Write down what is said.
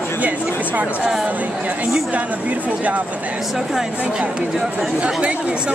Yes, if it's harnessed properly. Yeah, and you've done a beautiful job with that. You're so kind. Thank you. We do our best. Thank you so